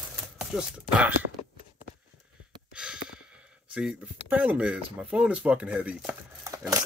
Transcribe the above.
Just, See, the problem is my phone is fucking heavy, and I